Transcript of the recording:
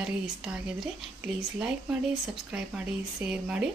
ಯಾರಿಗೆ ಇಷ್ಟ ಆಗಿದ್ರೆ ಪ್ಲೀಸ್ ಲೈಕ್ ಮಾಡಿ, ಸಬ್ಸ್ಕ್ರೈಬ್ ಮಾಡಿ, ಶೇರ್ ಮಾಡಿ.